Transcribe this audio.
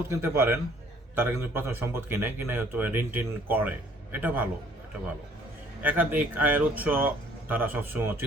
কিনতে পারেন, তারা কিন্তু প্রথম সম্পদ কিনে কিনে হয়তো ঋণ টিন করে, এটা ভালো, এটা ভালো। একাধিক আয়ের উৎস তারা সবসময়।